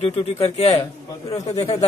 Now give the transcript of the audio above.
Duty करके आया, फिर उसको देखा।